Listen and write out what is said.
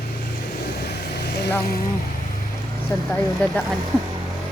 Walang saan tayo dadaan.